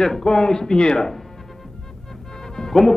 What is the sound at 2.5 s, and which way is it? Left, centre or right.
Music, centre.